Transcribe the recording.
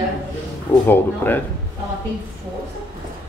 O hall do prédio. Ela tem força.